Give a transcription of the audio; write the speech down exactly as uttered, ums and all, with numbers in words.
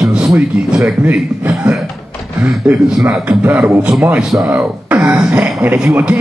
Your sneaky technique. It is not compatible to my style. And if you again.